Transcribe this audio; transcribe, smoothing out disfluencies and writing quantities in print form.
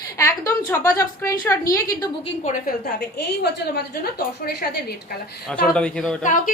একদম ঝপাঝপ স্ক্রিনশট নিয়ে কিন্তু বুকিং করে ফেলতে হবে। এই হচ্ছে তোমাদের জন্য তসরের সাথে রেড কালার। আঁচলটা দেখিয়ে দাও এটা। কাউকে।